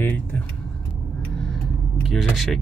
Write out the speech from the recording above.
Eita. Aqui eu já cheguei.